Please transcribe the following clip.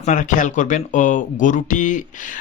আপনারা খেয়াল করবেন, ও গরুটি।